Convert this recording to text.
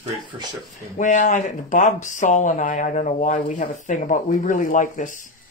Great for ship painting. Well, I think Bob Saul and I don't know why we have a thing about, we really like this.